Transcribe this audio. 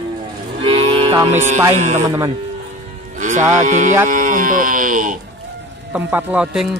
Kamis Pahing teman-teman. Bisa dilihat untuk tempat loading.